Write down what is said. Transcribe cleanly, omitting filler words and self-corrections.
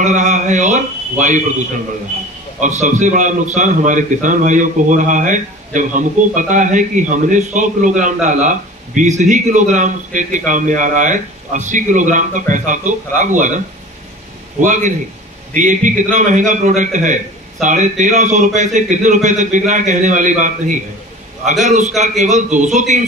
बढ़ रहा है और वायु प्रदूषण बढ़ रहा है। और सबसे बड़ा नुकसान हमारे किसान भाइयों को हो रहा है। जब हमको पता है कि हमने 100 किलोग्राम डाला, 20 ही किलोग्राम उस खेत के काम में आ रहा है, तो 80 किलोग्राम का पैसा तो खराब हुआ ना, हुआ कि नहीं? डीएपी कितना महंगा प्रोडक्ट है, 1350 रुपए से कितने रुपए तक बिक रहा है, कहने वाली बात नहीं है। अगर उसका केवल 200-300